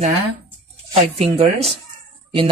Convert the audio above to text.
Na 5 fingers.